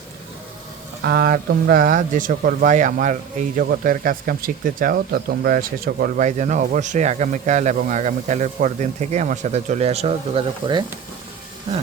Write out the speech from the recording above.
আর তোমরা যে সকল ভাই আমার এই জগতের কাজকাম শিখতে চাও, তো তোমরা সে সকল ভাই যেন অবশ্যই আগামীকাল এবং আগামীকালের পর দিন থেকে আমার সাথে চলে আসো যোগাযোগ করে। হ্যাঁ।